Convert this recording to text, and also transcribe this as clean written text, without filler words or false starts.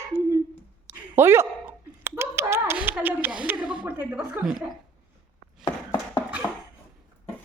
ಅಯ್ಯೋ. ಬಪ್ಪ ಎಲ್ಲ ಕಲ್ಲೋಗಿದೆ. ಇಲ್ಲಿದ್ರೆ ಬೊಪ್ಪ ಕೊಡ್ತಾ ಇದ್ದೆ, ಬಸ್ಕೊಡ್ತಾ.